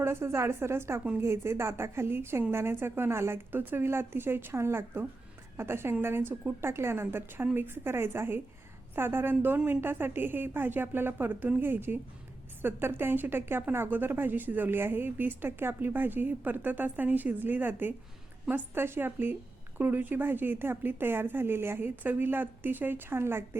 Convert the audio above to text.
थोडंसं जाडसरच टाकून घ्यायचे. दाताखाली शेंगदाण्याचा कण आला की तो चवीला अतिशय छान लागतो. आता शेंगदाण्याचं कूट टाकल्यानंतर छान मिक्स करायचं आहे. साधारण 2 मिनिटासाठी ही भाजी आपल्याला परतून घ्यायची. 70 ते 80% आपण अगोदर भाजी शिजवली आहे. 20% आपली भाजी ही परतत असताना शिजली जाते. मस्त अशी आपली कुरडूची भाजी इथे आपली तयार झालेली आहे. चवीला अतिशय छान लागते.